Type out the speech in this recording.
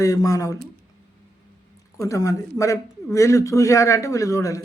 మానవులు కొంతమంది. మరి వీళ్ళు చూశారంటే వీళ్ళు చూడలేదు.